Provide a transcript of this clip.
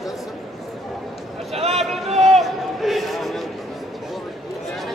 Baixa lá, Bruno!